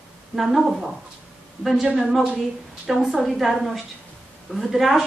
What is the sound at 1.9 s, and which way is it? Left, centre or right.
A woman's voice, centre.